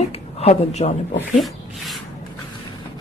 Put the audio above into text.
هذا الجانب. Okay.